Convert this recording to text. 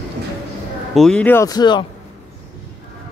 516次哦。